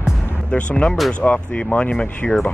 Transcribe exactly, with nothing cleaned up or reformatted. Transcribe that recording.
There's some numbers off the monument here.